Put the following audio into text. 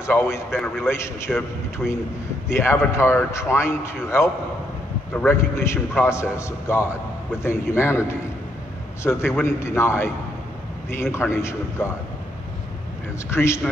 Has always been a relationship between the avatar trying to help the recognition process of God within humanity so that they wouldn't deny the incarnation of God. As Krishna.